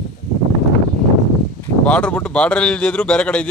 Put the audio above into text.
Border ಬಿಟ್ಟು ಬಾರ್ಡ್ರಲ್ಲಿ ಇಲ್ದಿದ್ರು ಬೇರೆ ಕಡೆ.